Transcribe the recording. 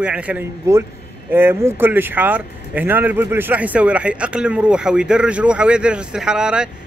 يعني خلينا نقول مو كلش حار. هنا البلبل إيش راح يسوي؟ راح يأقلم روحه ويدرج روحه ويا درجه الحرارة.